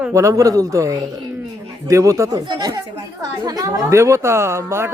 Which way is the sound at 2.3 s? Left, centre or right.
Right.